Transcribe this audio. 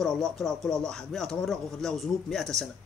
قرأ الله أحد 100 مرة غفر له ذنوب 100 سنة.